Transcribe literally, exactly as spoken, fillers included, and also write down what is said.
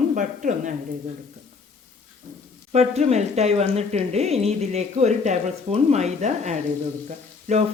Butter ഒന്ന് add ചെയ്ത് കൊടുക്കുക. ബട്ടർ മെൽറ്റായി വന്നിട്ടുണ്ട്. ഇനി ഇതിലേക്ക് ഒരു ടേബിൾ സ്പൂൺ മൈദ ആഡ് ചെയ്ത് കൊടുക്കുക. ലോ.